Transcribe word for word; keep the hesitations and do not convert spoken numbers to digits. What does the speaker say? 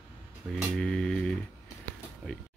へえ。はい。